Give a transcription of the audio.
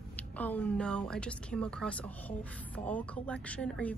Oh no, I just came across a whole fall collection. Are you